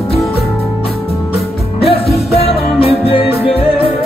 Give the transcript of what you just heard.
Cast a spell on me, baby.